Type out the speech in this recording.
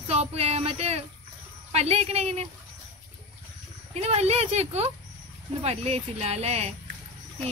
Soap മറ്റേ പല്ല് തേക്കണേ എങ്ങനെ? ഇന്ന് പല്ല് തേച്ചേക്കൂ? ഇന്ന് പല്ല് തേച്ചില്ല അല്ലേ?